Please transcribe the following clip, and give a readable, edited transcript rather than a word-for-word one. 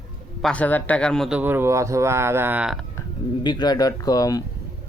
5,000 টাকার মতো পড়বো, অথবা বিক্রয়.com।